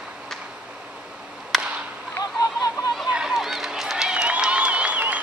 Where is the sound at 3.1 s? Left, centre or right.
Centre.